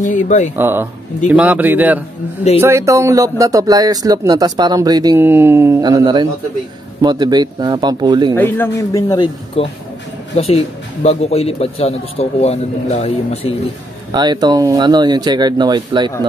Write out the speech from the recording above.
Yung iba eh. Oo. Hindi Yung mga breeder. Hindi. So itong loop na to, flyers loop na, tas parang breeding ano na rin. Motivate. Motivate na pampuling. No? Ayun lang yung binreed ko. Kasi bago ko ilipad sana gusto ko kuha ng lahi yung masili. Ah, itong ano, yung checkered na white flight, no?